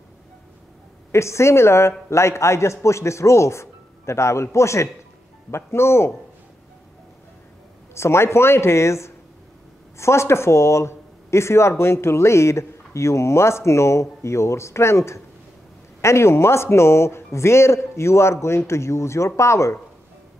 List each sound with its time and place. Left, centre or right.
1.1 s a man's voice: left
7.9 s a man's voice: left